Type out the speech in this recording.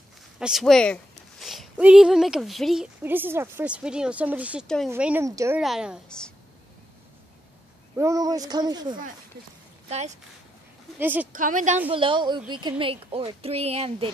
I swear. We didn't even make a video. This is our first video. Somebody's just throwing random dirt at us. We don't know where it's coming from. Guys, this is comment down below if we can make our 3 a.m. video.